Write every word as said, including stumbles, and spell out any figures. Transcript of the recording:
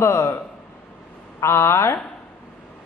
R.